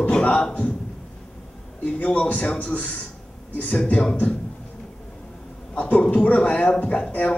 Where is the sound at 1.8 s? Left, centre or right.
Left.